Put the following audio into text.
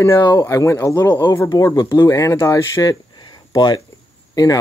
I know I went a little overboard with blue anodized shit, but, you know.